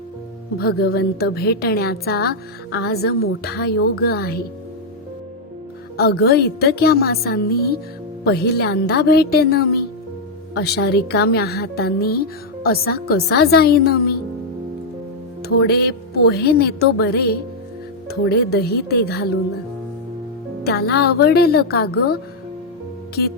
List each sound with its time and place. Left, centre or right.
0.6 s a woman's voice: left
6.0 s a woman's voice: left
15.4 s a woman's voice: left
20.7 s a woman's voice: left